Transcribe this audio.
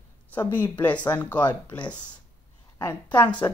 So be blessed and God bless. And thanks again.